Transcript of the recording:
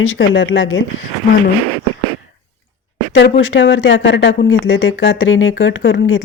Colour लागेल म्हणून. तर पुष्ट्यावरती आकार टाकून घेतले, ते कात्रीने कट करून घेतले.